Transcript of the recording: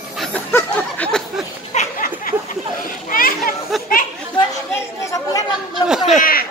Dia Sophia belum.